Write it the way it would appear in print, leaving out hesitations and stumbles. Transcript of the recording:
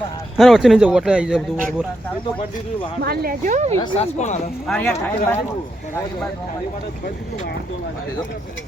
ના, વચ્ચે નહીં જવું, એટલે આવી જાય બધું બરોબર. માલ લેજો.